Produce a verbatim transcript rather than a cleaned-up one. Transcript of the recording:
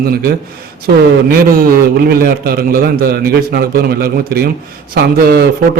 நந்தனுக்கு. So Nehru உள் விளையாட்டு அரங்கில் தான் இந்த நிகழ்ச்சி நடப்பது நம்ம எல்லாருக்குமே தெரியும். ஸோ அந்த ஃபோட்டோ.